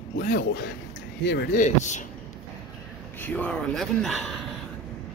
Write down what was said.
Well, here it is. QR11.